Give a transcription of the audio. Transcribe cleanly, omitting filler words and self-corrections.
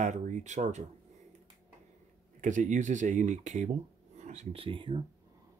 Battery charger, because it uses a unique cable, as you can see here.